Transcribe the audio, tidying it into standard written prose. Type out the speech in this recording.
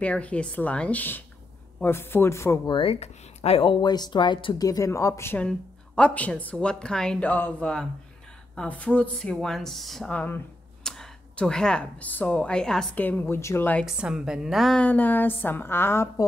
His lunch or food for work, I always try to give him options, what kind of fruits he wants to have. So I ask him, would you like some banana, some apple?